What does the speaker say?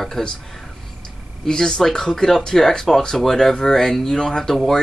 Because you just like hook it up to your Xbox or whatever, and you don't have to worry.